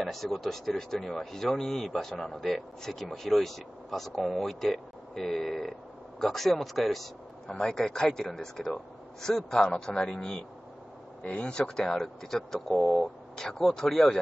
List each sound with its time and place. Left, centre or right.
0.0 s speech: centre